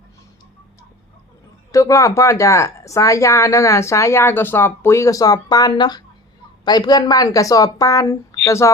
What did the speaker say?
ทุกรอบพ่อจะสายานะคะสายากระสอบปุ๋ยกระสอบปานเนาะ ไปเพื่อนบ้านกระสอบปานกระสอบ